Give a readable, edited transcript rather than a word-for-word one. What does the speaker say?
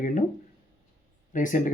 రీసెంట్గా.